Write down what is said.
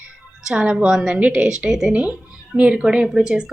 చాలా బాగుందండి టేస్ట్ అయితేని. మీరు కూడా ఎప్పుడు చేసుకో.